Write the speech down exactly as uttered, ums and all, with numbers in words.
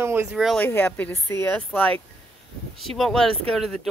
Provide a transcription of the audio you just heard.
Was really happy to see us. Like, she won't let us go to the door.